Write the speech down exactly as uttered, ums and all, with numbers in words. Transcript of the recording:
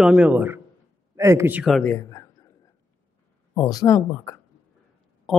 Cami var. Belki çıkar diye. Alsa bak.